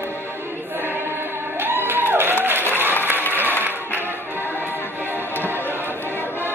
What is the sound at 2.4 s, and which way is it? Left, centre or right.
Applause, right.